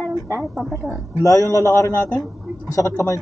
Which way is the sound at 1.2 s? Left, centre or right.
Left.